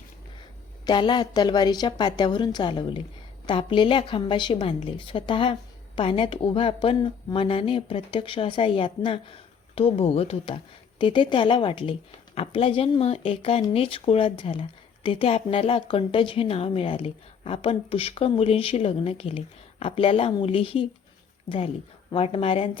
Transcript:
त्याला तलवारीच्या पात्यावरून चालवले. तापलेल्या खांबाशी बांधले. स्वतः पाण्यात उभा पण मनाने प्रत्यक्ष अशा यातना तो भोगत होता. तेथे त्याला वाटले, आपला जन्म एका नीच कुळात झाला. तेथे आपणाला कंटज हे नाव मिळाले. आपण पुष्कळ मुलींशी लग्न केले. आपल्याला मुलीही झाली. वाटमाऱ्यांचा.